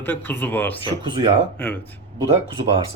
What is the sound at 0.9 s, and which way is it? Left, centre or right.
Speech, centre.